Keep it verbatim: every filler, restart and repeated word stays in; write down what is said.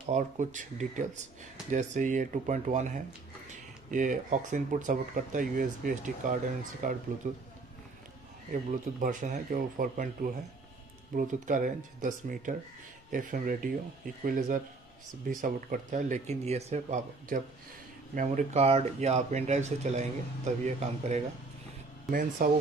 और कुछ डिटेल्स, जैसे ये two point one है, ये aux input support करता है, U S B, S D card, M M C card, Bluetooth. ये ब्लूटूथ वर्जन है जो four point two है। ब्लूटूथ का रेंज दस metre, F M radio, equaliser भी सपोर्ट करता है, लेकिन ये सिर्फ आप जब मेमोरी कार्ड या पेन ड्राइव से चलाएंगे तब ये काम करेगा। मेन सब।